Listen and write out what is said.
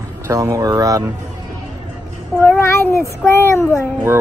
Tell them what we're riding. We're riding the Scrambler. We're